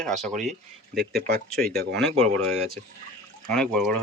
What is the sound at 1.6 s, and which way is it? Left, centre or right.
Speech, right.